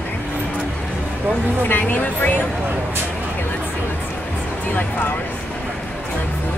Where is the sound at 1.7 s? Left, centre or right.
Left.